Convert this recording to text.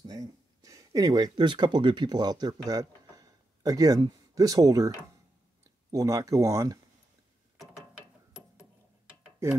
Name. Anyway, there's a couple of good people out there for that. Again, this holder will not go on. And